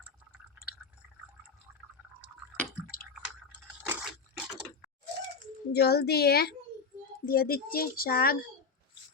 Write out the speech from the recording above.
জল দিয়ে দিয়ে দিচ্ছি শাক।